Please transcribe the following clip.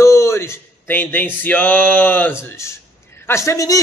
Tendenciosos. As feministas.